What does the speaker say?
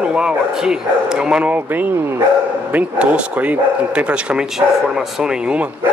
O manual aqui é um manual bem, bem tosco aí, não tem praticamente informação nenhuma.